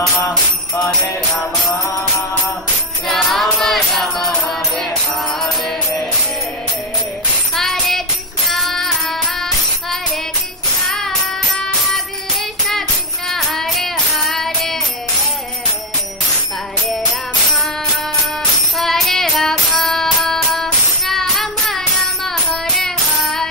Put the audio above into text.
Hare Rama, Rama Rama, Hare Hare. Hare Krishna, Hare Krishna, Krishna Krishna, Hare Hare, Hare Rama, Hare Rama, Rama Rama, Hare Hare.